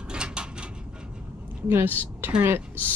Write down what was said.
I'm gonna turn it